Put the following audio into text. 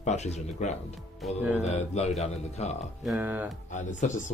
Batteries are in the ground, or they're low down in the car. Yeah. And it's such a